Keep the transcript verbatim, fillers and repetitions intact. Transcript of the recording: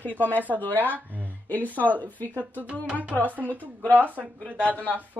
Que ele começa a dourar, Hum. ele só fica tudo uma crosta muito grossa grudada na forma.